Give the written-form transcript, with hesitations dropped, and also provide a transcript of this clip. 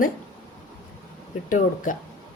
ഇട്ട് കൊടുക്കുക.